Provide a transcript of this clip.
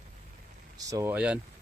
So ayan.